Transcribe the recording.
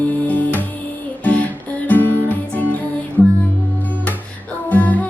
อะไรอะไรที่เคยหวัง เอาไว้